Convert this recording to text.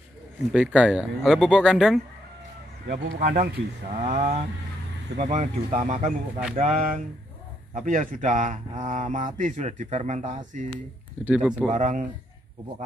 NPK ya. Kalau pupuk kandang? Ya pupuk kandang bisa. Cuma memang diutamakan pupuk kandang. Tapi yang sudah mati, sudah difermentasi. Tidak Jadi pupuk sembarang pupuk.